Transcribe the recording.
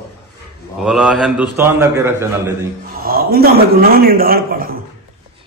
ولا ہندوستان دا کیڑھا چینل ݙیہدیں؟ ہاں، اوندا میکوں ناں نہیں آندا، اݨ پڑھ ہاں۔